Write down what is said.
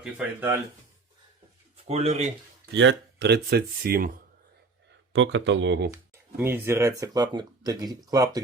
Файдаль в кольорі 537 по каталогу. Мій взірець — це клаптик.